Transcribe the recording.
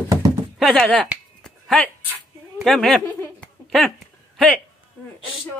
Hey, hey, hey. Hey. Come here. Come. Hey.